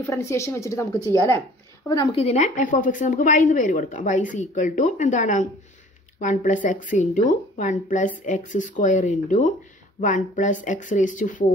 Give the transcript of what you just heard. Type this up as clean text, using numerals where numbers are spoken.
Differentiation വെച്ചിട്ട് നമുക്ക് ചെയ്യാം, അല്ലേ? അപ്പോൾ നമുക്കിതിനെ F of X നമുക്ക് വൈ എന്ന് പേര് കൊടുക്കാം. Y is equal to എന്താണ്? One plus x into one plus x square into one plus x raise to four.